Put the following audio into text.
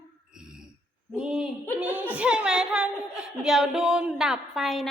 มี มีใช่ไหมท่าน เดี๋ยวดูดับไฟนะ